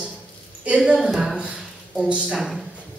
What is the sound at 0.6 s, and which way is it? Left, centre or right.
Speech, right.